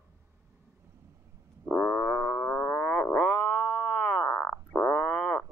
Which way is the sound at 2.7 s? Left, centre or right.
Left.